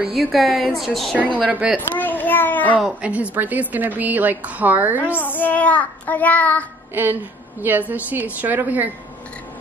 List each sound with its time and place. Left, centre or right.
0.1 s a woman's voice: centre
1.1 s a woman's voice: right
1.8 s children playing: left
3.0 s a woman's voice: centre
5.1 s child singing: left
6.9 s a woman's voice: right